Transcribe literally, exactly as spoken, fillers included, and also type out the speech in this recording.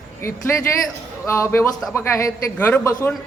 इथले जे अ, व्यवस्थापक आहेत ते घर बसून.